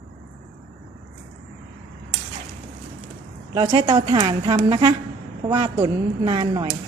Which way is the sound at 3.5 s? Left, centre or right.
Centre.